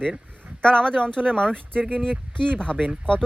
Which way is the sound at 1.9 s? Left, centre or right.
Right.